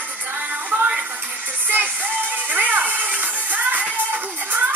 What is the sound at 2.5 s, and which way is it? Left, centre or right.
Music, right.